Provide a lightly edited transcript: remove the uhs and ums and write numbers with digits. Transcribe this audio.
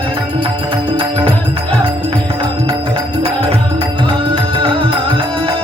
(no speech)